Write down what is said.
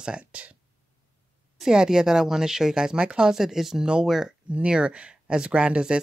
The idea that I want to show you guys. My closet is nowhere near as grand as this.